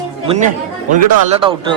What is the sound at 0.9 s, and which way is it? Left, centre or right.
Speech, centre.